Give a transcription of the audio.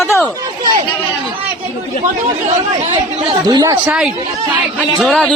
কত? 2,60,000 জোড়া।